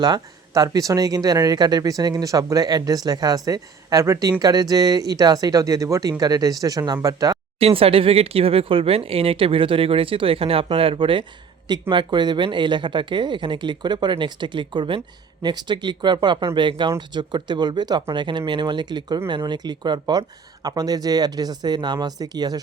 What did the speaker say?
তার পিছনেই কিন্তু এনআইডি কার্ডের পিছনে কিন্তু সবগুলো অ্যাড্রেস লেখা আছে। এরপরে টিন কার্ডের যে এটা আছে এটাও দিয়ে দিব, টিন কার্ডের রেজিস্ট্রেশন নাম্বারটা। টিন সার্টিফিকেট কীভাবে খুলবেন এই নিয়ে একটা ভিডিও তৈরি করেছি। তো এখানে আপনারা এরপরে টিক মার্ক করে দেবেন এই লেখাটাকে, এখানে ক্লিক করে পরে নেক্সটে ক্লিক করবেন। নেক্সটে ক্লিক করার পর আপনার ব্যাংক অ্যাকাউন্ট যোগ করতে বলবে। তো আপনারা এখানে ম্যানুয়ালি ক্লিক করবেন। ম্যানুয়ালি ক্লিক করার পর আপনাদের যে অ্যাড্রেস আছে, নাম আছে, কী আছে।